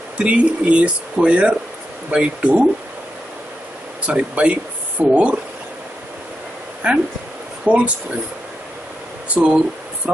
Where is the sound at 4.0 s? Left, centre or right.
Right.